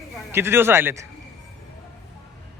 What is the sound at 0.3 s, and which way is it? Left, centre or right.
Speech, centre.